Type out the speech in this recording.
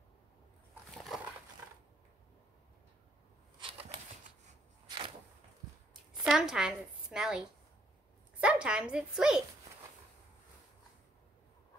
Sometimes it's smelly. Sometimes it's sweet.